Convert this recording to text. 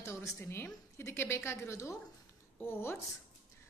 ತೋರಿಸ್ತೀನಿ. ಇದಕ್ಕೆ ಬೇಕಾಗಿರೋದು ಓಟ್ಸ್.